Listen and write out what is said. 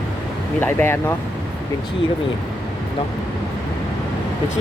มีหลายแบรนด์เนาะ Bianchi ก็มี เนาะ Bianchi.